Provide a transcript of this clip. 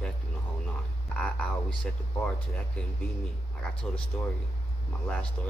Respect him the whole nine. I always set the bar to that couldn't be me. Like I told a story, my last story.